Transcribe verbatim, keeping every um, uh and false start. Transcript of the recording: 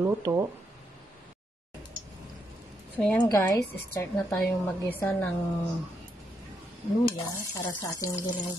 Luto. So, yan guys, start na tayong maggisa ng luya para sa ating.